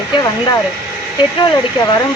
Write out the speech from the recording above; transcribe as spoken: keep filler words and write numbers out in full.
அடிக்க வந்தார். பெட்ரோல் அடிக்க வரும்.